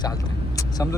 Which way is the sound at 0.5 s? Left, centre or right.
Centre.